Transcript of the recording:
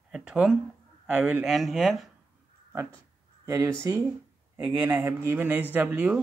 At home I will end here, but here you see again I have given HW.